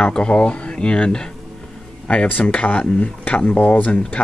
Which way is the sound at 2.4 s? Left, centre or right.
Left.